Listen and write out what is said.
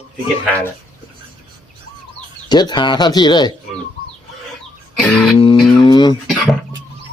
ที่75น่ะ 75ทันทีเลย อืม อืม